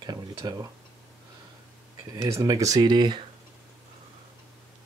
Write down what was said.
Can't really tell. Okay, here's the Mega CD.